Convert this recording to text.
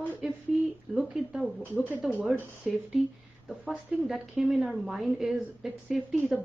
If we look at the word safety, the first thing that came in our mind is that safety is a